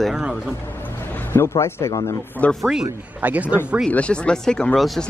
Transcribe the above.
I don't know. There's no price tag on them. They're free. I guess they're free. Let's take them, bro. Let's just.